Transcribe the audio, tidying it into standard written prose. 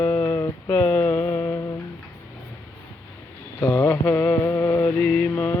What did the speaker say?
প্রাণ তাহারি।